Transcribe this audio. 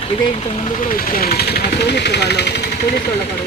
ఇదే ఇంతకుముందు కూడా వచ్చారు. మా పోలీసు వాళ్ళ కాడ.